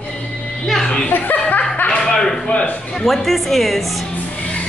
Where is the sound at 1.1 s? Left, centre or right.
Left.